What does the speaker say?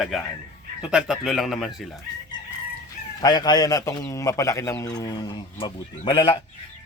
Alagaan. Total, tatlo lang naman sila. Kaya-kaya na itong mapalaki ng mabuti. Malala.